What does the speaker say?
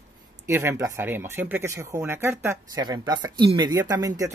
Y reemplazaremos. Siempre que se juega una carta, se reemplaza inmediatamente.